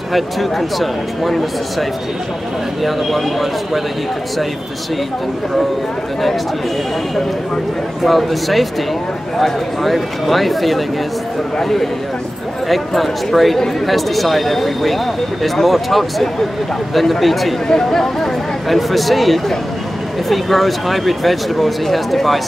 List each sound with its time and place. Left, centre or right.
0.1 s speech: centre
2.8 s speech: centre
8.0 s speech: centre
17.6 s speech: centre
18.7 s speech: centre